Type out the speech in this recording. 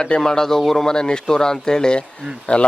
ಮಾಡೋದು ಊರು ಮನೆ ನಿಷ್ಠೂರ ಅಂತೇಳಿ ಎಲ್ಲ.